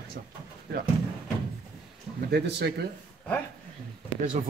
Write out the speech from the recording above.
Zo. Jao. Mer dit is zeker? Hè? Dit is ein